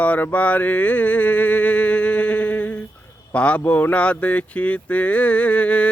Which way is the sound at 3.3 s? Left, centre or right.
Centre.